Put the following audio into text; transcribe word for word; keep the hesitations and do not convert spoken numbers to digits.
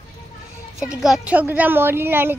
ସେଠି ଗଛ ଗୁଡ଼ା ମରିଲାଣି।